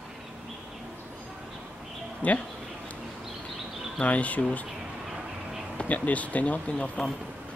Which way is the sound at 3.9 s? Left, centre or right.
Left.